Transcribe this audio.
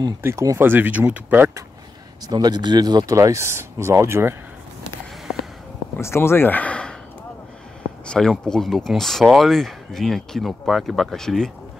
Não tem como fazer vídeo muito perto, senão dá de direitos autorais os áudios, né? Mas estamos aí, galera. Saí um pouco do console, vim aqui no Parque Bacacheri.